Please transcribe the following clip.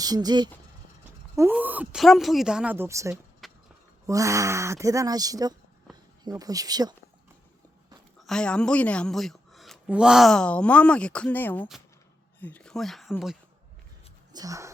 신지 풀 한 포기도 하나도 없어요. 와, 대단하시죠? 이거 보십시오. 아예 안 보이네, 안 보여. 와, 어마어마하게 컸네요. 이렇게 안 보여. 자.